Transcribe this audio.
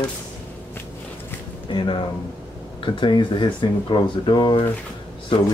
And contains the hit single Close the Door. So.